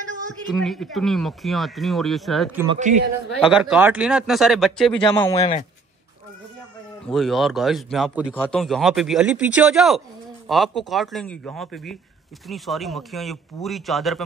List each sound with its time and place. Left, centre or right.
0.6 s a man's voice: centre
2.7 s a man's voice: right
3.3 s a man's voice: centre
5.0 s a man's voice: centre
7.1 s a man's voice: centre